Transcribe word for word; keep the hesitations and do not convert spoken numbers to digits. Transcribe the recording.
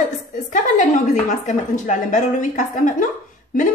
እስከፈለግነው ጊዜ ማስቀመጥ እንችላለን። በረዶ ቤት ካስቀመጥነው ምንም።